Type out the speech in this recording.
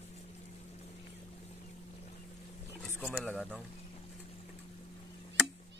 इसको मैं लगाता हूँ।